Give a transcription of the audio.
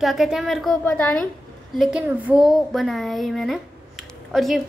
क्या कहते हैं मेरे को पता नहीं, लेकिन वो बनाया है ये मैंने। और ये।